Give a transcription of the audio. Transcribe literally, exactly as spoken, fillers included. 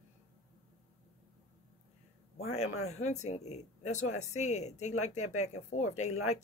Why am I hunting it? That's what I said. They like that back and forth. They like